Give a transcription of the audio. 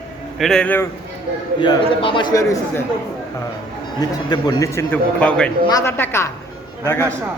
এটা এলো এই যে বাবা শুয়ে রয়েছে যে। হ্যাঁ, নিশ্চিন্তপুর, নিশ্চিন্তপুর পাওগাই। মাজারটা কার? ঢাকা।